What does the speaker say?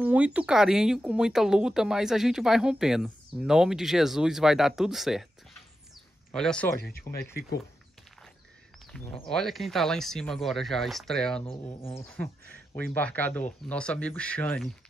Muito carinho, com muita luta, mas a gente vai rompendo. Em nome de Jesus vai dar tudo certo. Olha só, gente, como é que ficou. Olha quem tá lá em cima agora já estreando o embarcador, nosso amigo Xane.